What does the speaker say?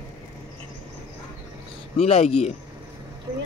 নীলা এগিয়ে।